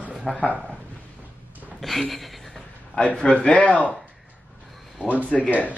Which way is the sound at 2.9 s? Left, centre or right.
Left.